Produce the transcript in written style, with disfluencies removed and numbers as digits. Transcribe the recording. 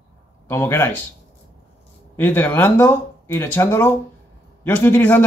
Como queráis. Ir desgranando, ir echándolo. Yo estoy utilizando